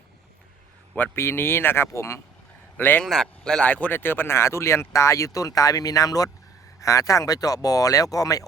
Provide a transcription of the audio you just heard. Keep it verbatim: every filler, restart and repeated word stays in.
วัดปีนี้นะครับผม แล้งหนักหลาย ๆ คนจะเจอปัญหาทุเรียนตายยืนต้นตายไม่มีน้ำลด หาช่างไปเจาะบ่อแล้วก็ไม่